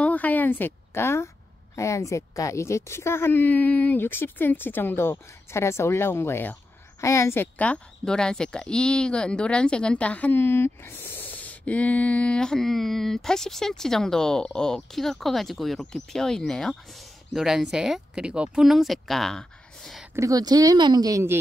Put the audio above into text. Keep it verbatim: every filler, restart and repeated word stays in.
하얀색과 하얀색과 이게 키가 한 육십 센티미터 정도 자라서 올라온 거예요. 하얀색과 노란색과, 이거 노란색은 다 한, 음, 한 팔십 센티미터 정도, 어, 키가 커가지고 이렇게 피어 있네요. 노란색, 그리고 분홍색과, 그리고 제일 많은 게 이제